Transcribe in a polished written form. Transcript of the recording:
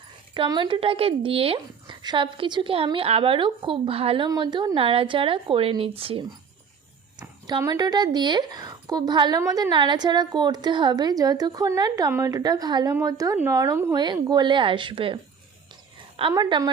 টমেটোটাকে দিয়ে সব কিছুকে আমি আবারও খুব ভালো মতো নাড়াচাড়া করে নিচ্ছি। টমেটোটা দিয়ে খুব ভালো মতো নাড়াচাড়া করতে হবে যতক্ষণ না টমেটোটা ভালো মতো নরম হয়ে গলে আসবে। আমার টমেটো।